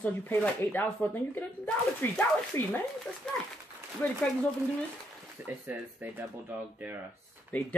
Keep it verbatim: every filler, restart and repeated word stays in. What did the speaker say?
So you pay like eight dollars for a thing, you get it from Dollar Tree. Dollar Tree, man. It's a snack. You ready to crack this open and do this? It says they double dog dare us. They